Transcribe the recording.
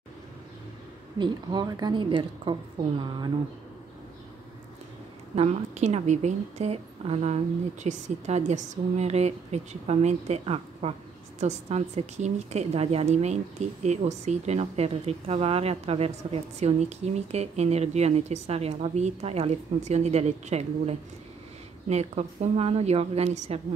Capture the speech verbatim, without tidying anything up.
Gli organi del corpo umano. La macchina vivente ha la necessità di assumere principalmente acqua, sostanze chimiche dagli alimenti e ossigeno per ricavare attraverso reazioni chimiche energia necessaria alla vita e alle funzioni delle cellule. Nel corpo umano gli organi servono.